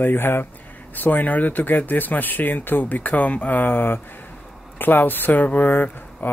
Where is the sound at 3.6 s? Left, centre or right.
Left.